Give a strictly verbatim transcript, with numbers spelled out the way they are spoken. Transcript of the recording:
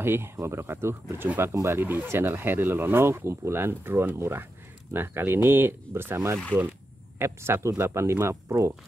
Wabarakatuh. Berjumpa kembali di channel Heri Lelono, kumpulan drone murah. Nah, kali ini bersama drone F seratus delapan puluh lima Pro.